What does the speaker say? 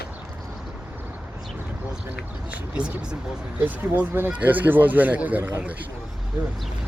Bozbenekli dişi. Eski bizim bozbenekli. Eski bozbeneklerimiz. Eski bozbenekler kardeş. Evet.